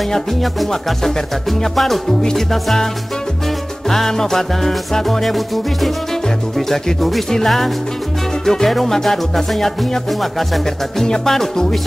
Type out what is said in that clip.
Assanhadinha com a calça apertadinha para o twist dançar. A nova dança agora é o twist, é twist aqui, twist lá. Eu quero uma garota assanhadinha com a calça apertadinha para o twist.